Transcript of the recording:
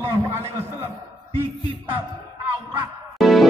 Alaihi Wasallam di kitab Taurat.